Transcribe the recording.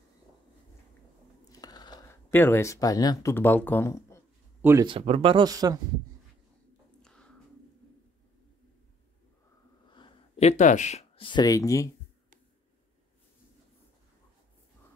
Первая спальня, тут балкон, улица Барбаросса. Этаж средний.